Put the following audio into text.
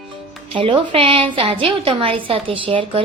Hello friends, આજે હું તમારી સાથે શેર કરી.